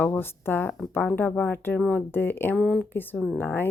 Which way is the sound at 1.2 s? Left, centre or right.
Centre.